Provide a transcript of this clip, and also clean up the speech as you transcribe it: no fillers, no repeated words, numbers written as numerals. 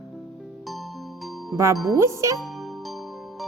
Бабуся?